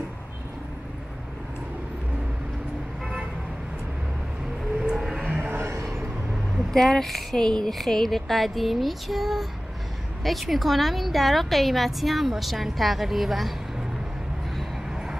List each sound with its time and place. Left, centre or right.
4.7 s vehicle: centre
5.4 s a sound: right
6.7 s a woman's voice: centre
14.9 s vehicle: centre